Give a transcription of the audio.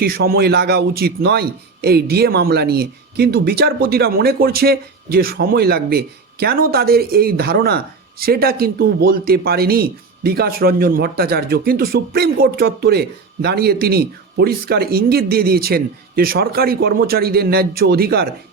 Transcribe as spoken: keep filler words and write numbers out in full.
সময় লাগা উচিত নয় এই ডিএ মামলা নিয়ে। কিন্তু বিচারপতিরা মনে করছে যে সময় লাগবে। কেন তাদের এই ধারণা, সেটা কিন্তু বলতে পারেনি বিকাশ রঞ্জন ভট্টাচার্য। কিন্তু সুপ্রিম কোর্ট চত্বরে দাঁড়িয়ে তিনি পরিষ্কার ইঙ্গিত দিয়ে দিয়েছেন যে সরকারি কর্মচারীদের ন্যায্য অধিকার।